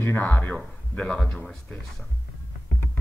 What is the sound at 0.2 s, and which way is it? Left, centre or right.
Speech, left.